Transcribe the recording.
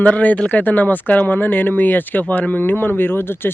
అందరు రైతులకైతే నమస్కారం అన్న. నేను మీ హెచ్కే ఫార్మింగ్ని. మనం ఈరోజు వచ్చేసి.